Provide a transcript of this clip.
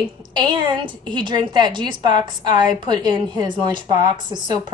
And he drank that juice box I put in his lunchbox. I'm so